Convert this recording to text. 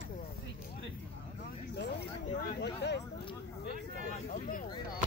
Don't even worry. Like, guys, don't even worry about it. I'm not worried.